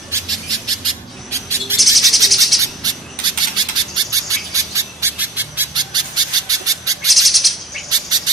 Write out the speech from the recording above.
(no speech)